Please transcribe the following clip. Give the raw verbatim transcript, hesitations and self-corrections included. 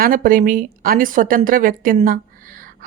ज्ञानप्रेमी आणि स्वतंत्र व्यक्तींना.